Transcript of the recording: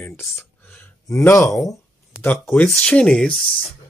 Now the question is,